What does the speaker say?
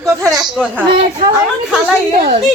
কথার এক কথা, আমার খালা।